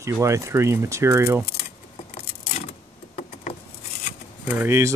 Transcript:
Your way through your material very easily.